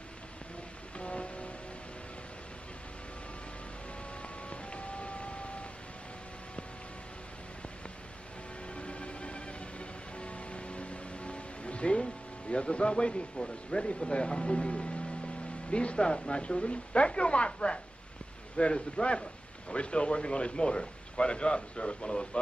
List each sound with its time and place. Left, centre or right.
0.9 s music: left
4.2 s music: left
8.7 s music: left
15.7 s speech: left